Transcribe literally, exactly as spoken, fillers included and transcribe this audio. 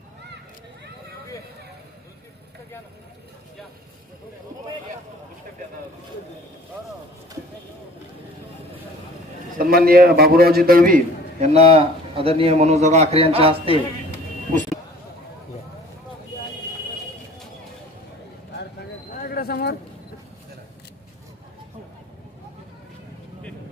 सन्माननीय बाबुरावजी दळवी यांना आदरणीय मनोजदादा आखरे यांच्या हस्ते पुष्प. इकडे समोर.